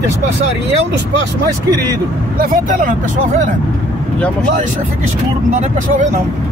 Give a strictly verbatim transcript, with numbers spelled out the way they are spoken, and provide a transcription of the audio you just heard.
Esse passarinho é um dos pássaros mais queridos. Levanta ela, não, pessoal vê, né? Já mostrei. Lá isso fica escuro, não dá nem pro pessoal ver, não.